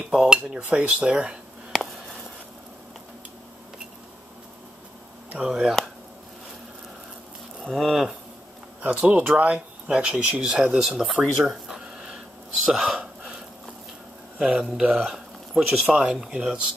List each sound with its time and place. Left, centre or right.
0.1 s speech: centre
5.5 s speech: centre
7.6 s a sound: centre
8.8 s speech: right
10.8 s a sound: centre
12.6 s speech: centre
14.4 s speech: centre
15.0 s a sound: centre
15.9 s speech: centre
16.3 s speech: right